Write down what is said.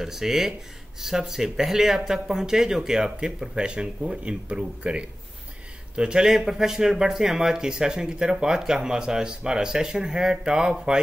से सबसे पहले आप तक पहुंचे, जो कि आपके प्रोफेशन को इम्प्रूव करे। तो चलें प्रोफेशनल, बढ़ते हैं हम आज की सेशन की तरफ। आज का हमारा सेशन है टॉप 5।